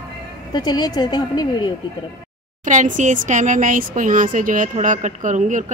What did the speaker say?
तो चलिए चलते हैं अपनी वीडियो की तरफ। फ्रेंड्स, ये स्टेम है, मैं इसको यहाँ से जो है थोड़ा कट करूँगी और।